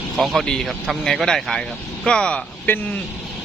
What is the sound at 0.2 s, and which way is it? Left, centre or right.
Speech, centre.